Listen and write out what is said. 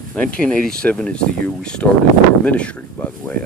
1987 is the year we started our ministry, by the way.